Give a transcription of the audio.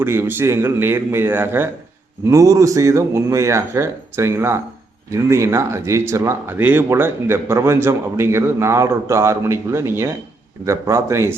கூடிய விஷயங்கள் நேர்மையாக 100% உண்மையாக, சரிங்களா, இருந்தீங்கன்னா அது ஜெயிச்சிடலாம். அதே போல் இந்த பிரபஞ்சம் அப்படிங்கிறது 4:30 to 6 மணிக்குள்ளே நீங்கள் இந்த பிரார்த்தனையை.